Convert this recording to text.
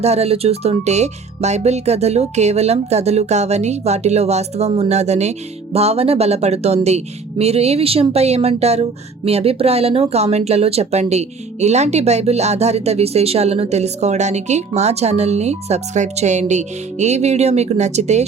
ఆధారాలు చూస్తుంటే బైబిల్ కథలు కేవలం కథలు కావని, వాటిలో వాస్తవం ఉన్నదనే భావన బలపడుతోంది. మీరు ఈ విషయంపై ఏమంటారు? మీ అభిప్రాయాలను కామెంట్లలో చెప్పండి. ఇలాంటి బైబిల్ ఆధారిత విశేషాలను తెలుసుకోవడానికి మా ఛానల్ని సబ్స్క్రైబ్ చేయండి. ఈ వీడియో మీకు నచ్చితే